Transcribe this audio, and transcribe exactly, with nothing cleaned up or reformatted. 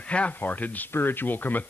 Half-hearted spiritual commitment.